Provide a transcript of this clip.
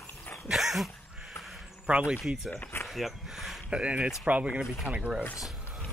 Probably pizza. Yep. And it's probably going to be kind of gross.